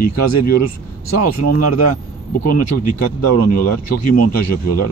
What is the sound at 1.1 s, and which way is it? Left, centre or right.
Speech, left.